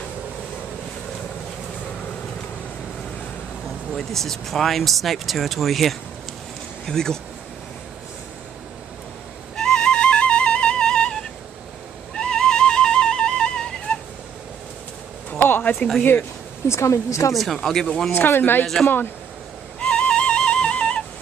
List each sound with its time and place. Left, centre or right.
3.9 s speech: centre
9.6 s flute: centre
12.1 s music: centre
15.3 s a sound: left
15.8 s speech: left
16.6 s a woman's voice: left
17.3 s speech: centre
17.6 s speech: centre
18.1 s speech: left
19.8 s flute: centre